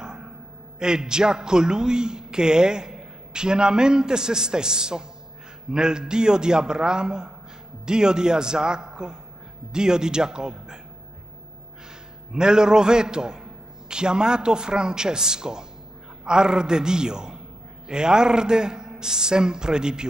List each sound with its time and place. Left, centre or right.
0.0 s a sound: centre
0.7 s a man's voice: centre
12.3 s a man's voice: centre